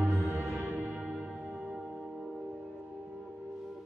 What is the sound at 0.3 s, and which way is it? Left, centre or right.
Music, right.